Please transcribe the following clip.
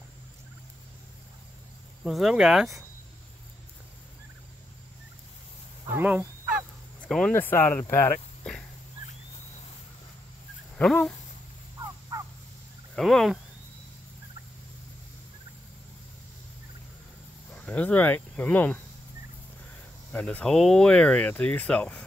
What's up, guys? Come on. Let's go on this side of the paddock. Come on. Come on. That's right. Come on. Got this whole area to yourself.